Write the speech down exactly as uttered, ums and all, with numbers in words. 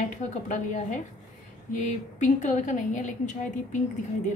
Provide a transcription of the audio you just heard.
Net का कपड़ा लिया है, ये पिंक कलर का नहीं है लेकिन शायद ये पिंक दिखाई दे रहा है।